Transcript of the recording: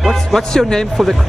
What's your name for the